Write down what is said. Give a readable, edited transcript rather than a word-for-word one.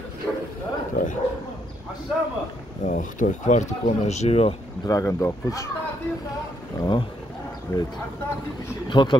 To je. Evo, to je kvart u kome je živio Dragan Dokuć. Evo, vidite. Totalno.